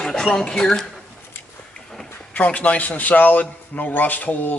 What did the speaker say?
In the trunk here. Trunk's nice and solid, no rust holes.